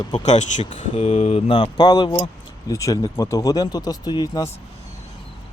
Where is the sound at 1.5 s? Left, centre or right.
Left.